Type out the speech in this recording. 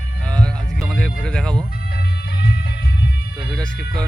আর আজকে আমাদের ঘুরে দেখাবো, তো ভিডিও স্কিপ করো।